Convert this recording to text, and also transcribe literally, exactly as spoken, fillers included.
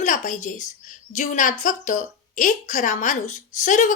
पाहिजेस. जीवनात फक्त एक खरा माणूस सर्व.